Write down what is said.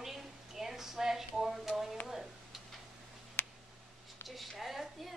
Owning and slash or growing you live? Just shout out the